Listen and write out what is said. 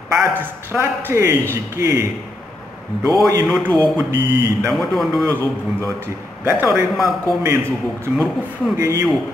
But strategy ke ndo inotiwo kudii? Ndangotiwo ndoyozobvunza Kuti ngataurei kumacomments uko Kuti muri kufungeiwo.